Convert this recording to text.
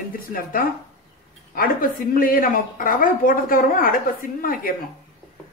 வெந்துருச்சுன்னு அர்த்தம். அடுப்பை சிம்லேயே நம்ம ரவை போட்டதுக்கு அப்புறமா அடுப்பை சிம்மாக்கிடணும்.